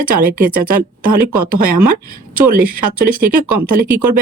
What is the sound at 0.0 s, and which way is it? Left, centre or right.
Speech, right.